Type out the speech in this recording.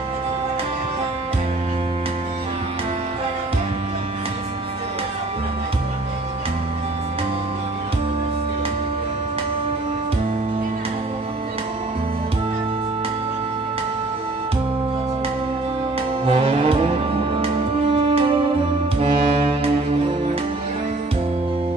(no speech)